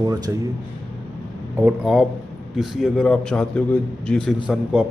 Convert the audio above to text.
होना चाहिए। और आप किसी, अगर आप चाहते हो कि जिस इंसान को आप।